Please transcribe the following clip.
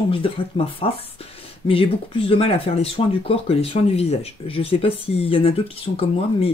J'hydrate ma face. Mais j'ai beaucoup plus de mal à faire les soins du corps que les soins du visage. Je sais pas s'il y en a d'autres qui sont comme moi, mais